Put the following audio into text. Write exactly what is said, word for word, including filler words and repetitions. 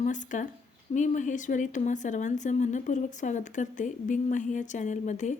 नमस्कार, मी महेश्वरी तुम्हा सर्वांचं मनपूर्वक स्वागत करते बिंग माही या चॅनेलमध्ये.